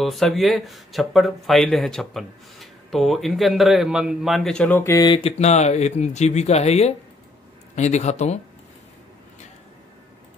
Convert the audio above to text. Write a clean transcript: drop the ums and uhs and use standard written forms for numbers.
सब ये 56 फाइलें हैं, 56। तो इनके अंदर मान के चलो कि कितना GB का है ये दिखाता हूँ।